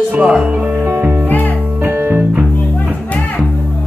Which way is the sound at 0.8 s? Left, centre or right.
Right.